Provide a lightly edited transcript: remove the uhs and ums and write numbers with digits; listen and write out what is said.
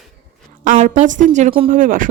আর 5 দিন যেরকমভাবে বাসন